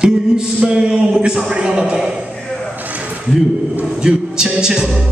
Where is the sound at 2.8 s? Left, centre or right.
Right.